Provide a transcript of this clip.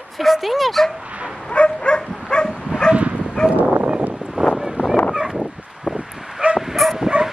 Festinhas?